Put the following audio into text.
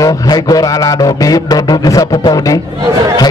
Hay goto ala ɗo mi yimɗo duuɓi 10 pawɗi.